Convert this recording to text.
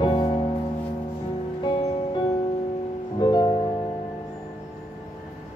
(no speech)